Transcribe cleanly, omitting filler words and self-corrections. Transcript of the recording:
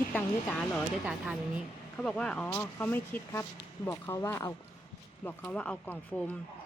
คิดตังค์เจ๊จ๋าเหรอเจ๊จ๋าถามอย่างนี้เขาบอกว่าอ๋อเขาไม่คิดครับ บอกเขาว่าเอากล่องโฟม